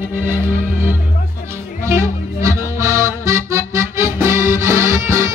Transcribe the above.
(no speech)